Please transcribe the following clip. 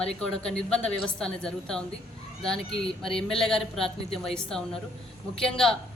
మరి ఇక్కడ ఒక నిర్బంధ వ్యవస్థ అనేది జరుగుతూ ఉంది. దానికి మరి ఎమ్మెల్యే గారి ప్రాతినిధ్యం వహిస్తూ ఉన్నారు. ముఖ్యంగా.